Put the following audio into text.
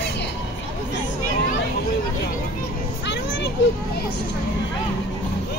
I don't want to keep.